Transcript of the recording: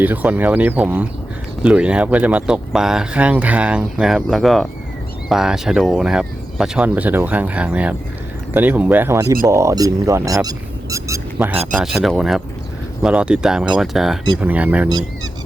ทุกคนครับวันนี้ผมหลุยนะครับ ก็จะมาตกปลาข้างทางนะครับ แล้วก็ ปลาชะโดนะครับปลาช่อนปลาชะโดข้างทางนะครับ ตอนนี้ผมแวะเข้ามาที่บ่อดินก่อนนะครับ มาหาปลาชะโดนะครับ มารอติดตามครับว่าจะมีผลงานไหมวันนี้